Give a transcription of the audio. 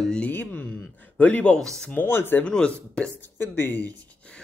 Leben. Hör lieber auf Smalls, er will nur das Beste für dich.